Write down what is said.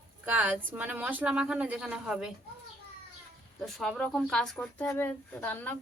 কাজ, মানে মশলা মাখানো যেখানে হবে, তো সব রকম কাজ করতে হবে। তো রান্না।